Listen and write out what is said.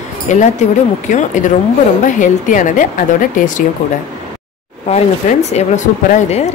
எல்லாத்தையும் விட முக்கியம், இது ரொம்ப ரொம்ப ஹெல்த்தியானது, அதோட டேஸ்டியும் கூட. பாருங்கள் ஃப்ரெண்ட்ஸ், எவ்வளோ சூப்பராக இது.